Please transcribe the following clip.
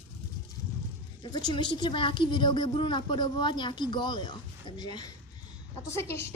Natočím ještě třeba nějaký video, kde budu napodobovat nějaký gól, jo. Takže na to se těšte.